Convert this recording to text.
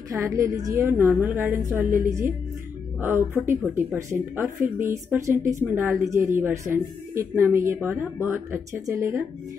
खाद ले लीजिए और normal garden soil ले लीजिए और 40-40% और फिर 20% इसमें डाल दीजिए रिवर सैंड। इतना में ये पौधा बहुत अच्छा चलेगा।